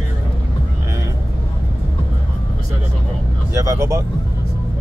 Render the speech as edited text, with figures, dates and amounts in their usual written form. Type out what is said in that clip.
You ever go back?